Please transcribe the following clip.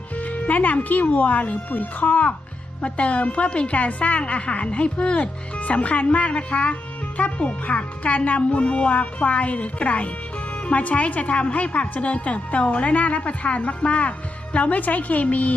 และนำขี้วัวหรือปุ๋ยคอกมาเติมเพื่อเป็นการสร้างอาหารให้พืชสำคัญมากนะคะ ถ้าปลูกผักการนำมูลวัวควายหรือไก่ มาใช้จะทำให้ผักเจริญเติบโตและน่ารับประทานมากๆ เราไม่ใช้เคมี